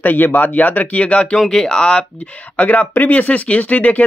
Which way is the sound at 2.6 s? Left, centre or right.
Left.